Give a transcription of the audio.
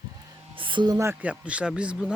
Sığınak yapmışlar. Biz buna